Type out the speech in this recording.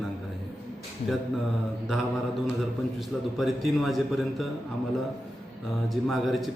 दिनांक आहे. त्यात 10/12/2025ला दुपारी 3 वाजेपर्यंत आम्हाला जी माघारीची.